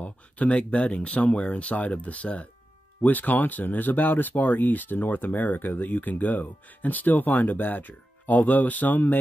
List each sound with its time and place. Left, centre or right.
0.0 s speech: left